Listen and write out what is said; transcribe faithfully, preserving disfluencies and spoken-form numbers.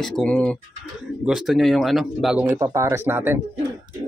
Kung gusto nyo yung ano, bagong ipapares natin.